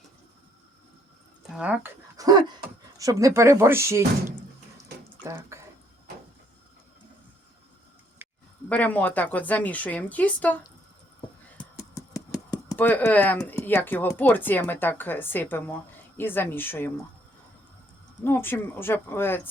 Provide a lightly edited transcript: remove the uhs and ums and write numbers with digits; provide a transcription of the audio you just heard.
Так, щоб не переборщити. Так. Беремо отак от, замішуємо тісто. Як його, порціями так сипемо і замішуємо. Ну, в общем, вже.